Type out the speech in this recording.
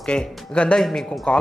Ok. Gần đây mình cũng có.